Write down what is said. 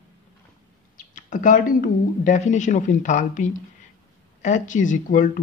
According to definition of enthalpy, H is equal to